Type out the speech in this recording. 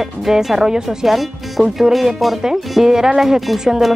de Desarrollo Social, Cultura y Deporte, lidera la ejecución de los